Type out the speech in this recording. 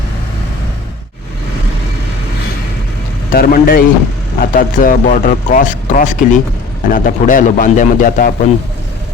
तर मंडळी, आताच border cross cross केली आणि आता पुढे आलो बांद्यामध्ये. आता आपण.